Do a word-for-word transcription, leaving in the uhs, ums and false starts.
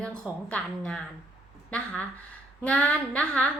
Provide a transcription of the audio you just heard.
รื่องของการงาน นะคะ งานนะคะ